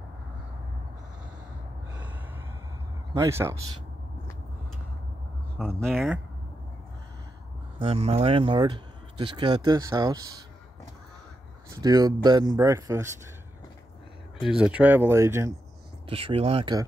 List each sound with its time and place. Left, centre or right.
3.1 s speech: centre
5.8 s speech: centre
7.8 s speech: right
11.7 s speech: centre
14.4 s speech: centre
16.1 s speech: right